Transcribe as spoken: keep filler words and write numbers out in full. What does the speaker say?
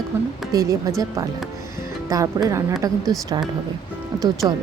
এখন তেলে ভাজার পালা, তারপরে রান্নাটা কিন্তু স্টার্ট হবে। তো চলো।